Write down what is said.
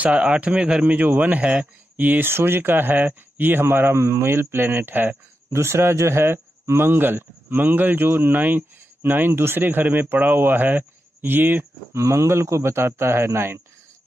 आठवें घर में जो 1 है ये सूर्य का है, ये हमारा मेल प्लेनेट है। दूसरा जो है मंगल, मंगल जो 9 दूसरे घर में पड़ा हुआ है, ये मंगल को बताता है 9।